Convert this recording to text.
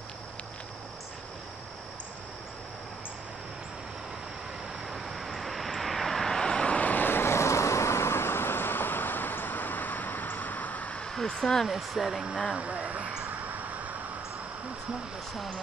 The sun is setting that way. It's not the sun.